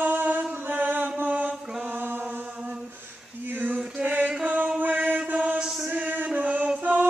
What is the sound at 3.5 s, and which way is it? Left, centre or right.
Male singing, right.